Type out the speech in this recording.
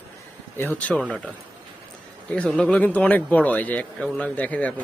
এ হচ্ছে ওড়নাটা, ঠিক আছে। ওড়নাগুলো কিন্তু অনেক বড়। এই যে একটা ওড়না আমি দেখাই দিই আপনাদের।